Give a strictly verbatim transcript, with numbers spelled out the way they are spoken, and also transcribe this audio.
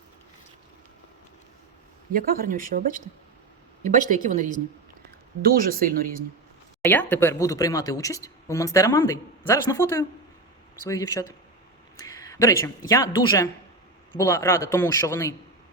Яка гарнюща, ви бачите? І бачите, які вони різні. Дуже сильно різні. А я тепер буду приймати участь у Monstera Monday. Зараз нафотою своїх дівчат. До речі, я дуже була рада тому, що вони.